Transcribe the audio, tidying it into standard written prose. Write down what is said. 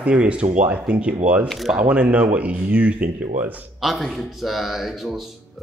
Theory as to what I think it was, but I want to know what you think it was. I think it's exhaust.